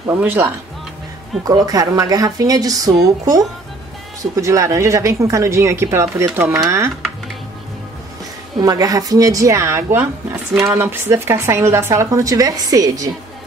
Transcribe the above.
Vamos lá. Vou colocar uma garrafinha de suco, suco de laranja, já vem com um canudinho aqui pra ela poder tomar. Uma garrafinha de água, assim ela não precisa ficar saindo da sala quando tiver sede.